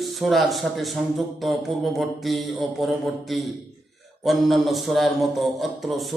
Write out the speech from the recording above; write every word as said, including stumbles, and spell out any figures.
সূরার সাথে সংযুক্ত পূর্ববর্তী ও পরবর্তী অন্যান্য সূরার মতো অত্র।